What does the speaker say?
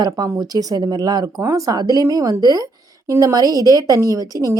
கரப்பாம்பூச்சி, ஸோ இது மாதிரிலாம் இருக்கும். ஸோ அதுலேயுமே வந்து இந்த மாதிரி இதே தண்ணியை வச்சு நீங்கள்